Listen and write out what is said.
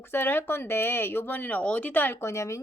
복사를 할 건데 이번에는 어디다 할 거냐면.